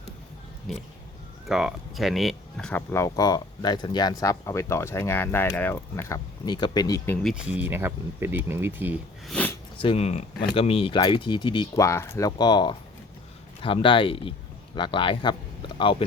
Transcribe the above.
นี่ ก็แค่นี้นะครับ เราก็ได้สัญญาณ sub เอาไปต่อใช้งานได้แล้วนะครับ นี่ก็เป็นอีกหนึ่งวิธีนะครับ เป็นอีกหนึ่งวิธี ซึ่งมันก็มีอีกหลายวิธีที่ดีกว่า แล้วก็ ทำได้อีกหลากหลายครับ เอาเป็น